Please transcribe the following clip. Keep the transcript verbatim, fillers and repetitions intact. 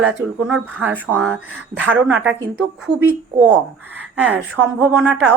চুলকোনোর ধারণাটা কিন্তু খুবই কম, হ্যাঁ, সম্ভাবনাটাও।